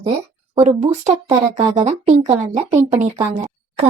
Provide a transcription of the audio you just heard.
ஒரு பூஸ்டப் தரக்காக தான் பிங்க் கலர்ல பெயிண்ட் பண்ணிருக்காங்க.